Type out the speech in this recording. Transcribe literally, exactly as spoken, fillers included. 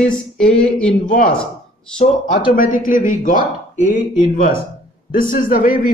Is A inverse. So automatically we got A inverse. This is the way we